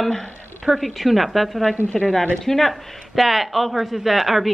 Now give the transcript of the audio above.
Perfect tune-up. That's what I consider that, a tune-up, that all horses that are being